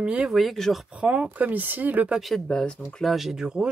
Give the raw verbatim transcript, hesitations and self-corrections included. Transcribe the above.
Vous voyez que je reprends, comme ici, le papier de base. Donc là, j'ai du rouge.